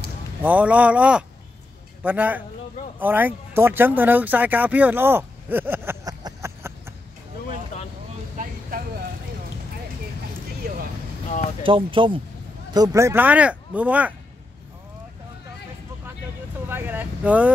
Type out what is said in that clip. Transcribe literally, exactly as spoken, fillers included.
ល្អល្អល្អប៉ុន្តែអូនឯងទាត់ចឹងទៅនៅខ្សែការពារល្អ។ ចំចំធ្វើផ្លេផ្លានេះមើលមក។ អឺ។